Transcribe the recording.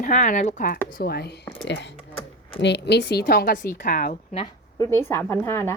5นะลูกค้าสวย นี่มีสีทองกับสีขาวนะรุ่นนี้3,500นะ